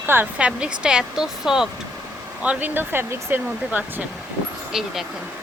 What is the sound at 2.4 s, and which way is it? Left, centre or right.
Speech, centre.